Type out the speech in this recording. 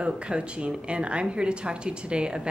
Coaching, and I'm here to talk to you today